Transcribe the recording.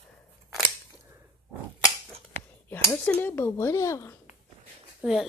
It hurts a little, but whatever. Yeah.